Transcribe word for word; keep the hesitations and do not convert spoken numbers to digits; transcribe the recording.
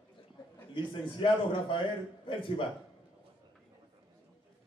Licenciado Rafael Percival.